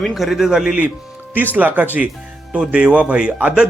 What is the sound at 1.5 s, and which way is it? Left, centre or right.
A man's voice, centre.